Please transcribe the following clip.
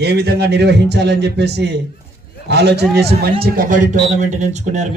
ఏ విధంగా నిర్వహించాలని చెప్పేసి ఆలోచన చేసి మంచి కబడ్డీ టోర్నమెంట్ ఎంచుకున్నారు.